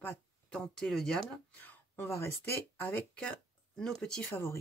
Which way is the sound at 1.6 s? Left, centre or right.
Left.